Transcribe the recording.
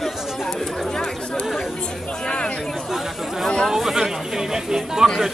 Wakker.